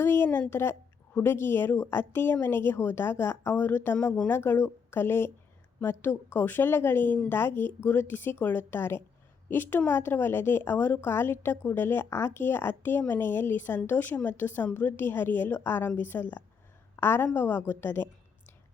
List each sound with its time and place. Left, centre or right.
0.0 s a woman's voice: left